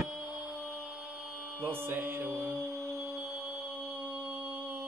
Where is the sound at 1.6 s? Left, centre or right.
Right.